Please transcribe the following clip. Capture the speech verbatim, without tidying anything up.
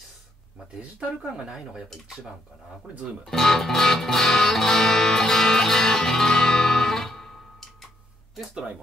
まあ、デジタル感がないのがやっぱ一番かな。これズーム。で、ストライモ。